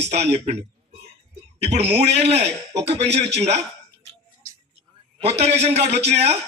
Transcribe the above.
ఇస్తా అని చెప్పిండు. ఇప్పుడు 3 ఏళ్ళే ఒక్క పెన్షన్ ఇచ్చిండా? కొత్త రేషన్ కార్డులు వచ్చినాయా?